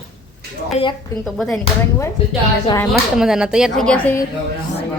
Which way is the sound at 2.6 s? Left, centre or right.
Centre.